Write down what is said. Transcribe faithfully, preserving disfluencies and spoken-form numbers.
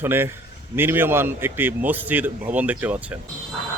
পিছনে নির্মীয়মান একটি মসজিদ ভবন দেখতে পাচ্ছেন।